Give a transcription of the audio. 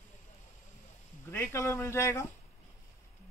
Grey colour मिल जाएगा।